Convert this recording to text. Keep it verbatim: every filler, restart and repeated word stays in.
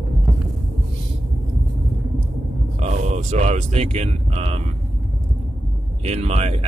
Oh, so I was thinking, um, in my